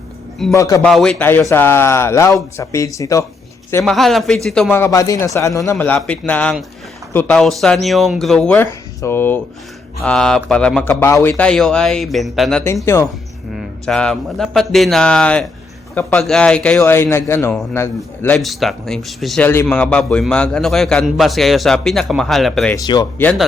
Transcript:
Makabawi tayo sa lahog, sa feeds nito. Kasi mahal ang feeds nito, mga kabady, nasa ano na, malapit na ang 2,000 yung grower. So, para makabawi tayo ay benta natin to. Dapat din na kapag ay kayo ay nag livestock, especially mga baboy, mag ano kayo, canvas kayo sa pinakamahal na presyo. Yan.